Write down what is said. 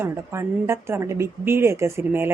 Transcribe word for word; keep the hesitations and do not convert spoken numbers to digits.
പണ്ടത്തെ നമ്മുടെ ബിഗ് ബിയുടെയൊക്കെ സിനിമയിലെ.